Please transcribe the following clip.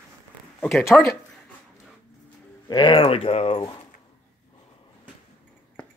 Okay, target. There we go.